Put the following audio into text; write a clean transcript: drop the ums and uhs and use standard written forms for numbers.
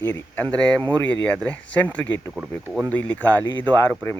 ಏರಿ, ಅಂದರೆ 3 ಏರಿ ಆದರೆ ಸೆಂಟ್ರಿಗೆ ಇಟ್ಟು ಕೊಡಬೇಕು. ಒಂದು ಇಲ್ಲಿ ಖಾಲಿ, ಇದು 6 ಫ್ರೇಮ್.